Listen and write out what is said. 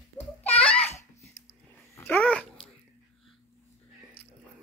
Ah!